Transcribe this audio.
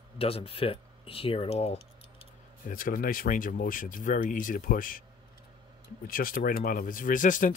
Doesn't fit here at all. And it's got a nice range of motion. It's very easy to push with just the right amount of its resistance.